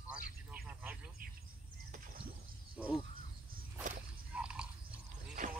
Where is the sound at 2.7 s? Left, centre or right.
Centre.